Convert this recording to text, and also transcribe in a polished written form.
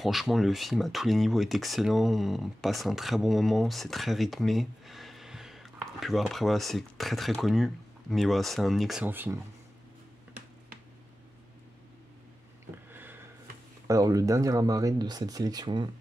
Franchement, le film à tous les niveaux est excellent, on passe un très bon moment, c'est très rythmé. Et puis voilà, après voilà, c'est très très connu, mais voilà, c'est un excellent film. Alors le dernier Amare de cette sélection,